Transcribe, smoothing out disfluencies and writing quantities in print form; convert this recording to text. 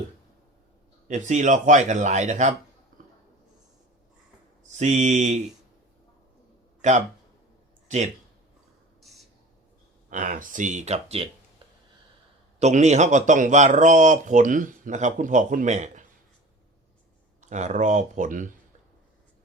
FC รอคอยกันหลายนะครับ 4 กับ 7 4 กับ 7 ตรงนี้เขาก็ต้องว่ารอผลนะครับ คุณพ่อคุณแม่ รอผล